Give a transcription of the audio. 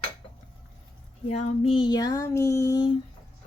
Yummy, yummy.